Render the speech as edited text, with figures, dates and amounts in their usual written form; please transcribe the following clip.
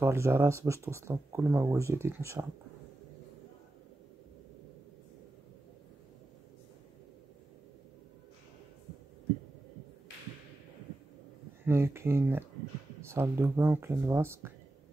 على الجرس باش توصلوا كل ما هو جديد ان شاء الله. هنا كاين salle de bain وكاين vasque.